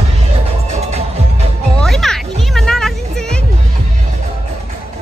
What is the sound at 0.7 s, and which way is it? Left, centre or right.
Music, centre.